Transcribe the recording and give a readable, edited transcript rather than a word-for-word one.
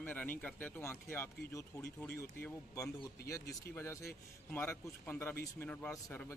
में रनिंग करते हैं तो आंखें आपकी जो थोड़ी थोड़ी होती है वो बंद होती है, जिसकी वजह से हमारा कुछ 15-20 मिनट बाद सर।